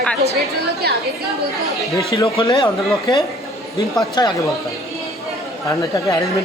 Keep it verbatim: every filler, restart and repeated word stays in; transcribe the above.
আচ্ছা। ভোগের জন্য কি আগের দিন বলতে হবে? বেশি লোক হলে অন্ততপক্ষে দিন পাঁচ ছয় আগে বলতে হবে, কারণ এটাকে অ্যারেঞ্জমেন্ট।